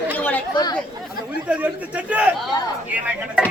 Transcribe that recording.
இவனை கொண்டு அந்த உரித்ததை எடுத்து சென்று.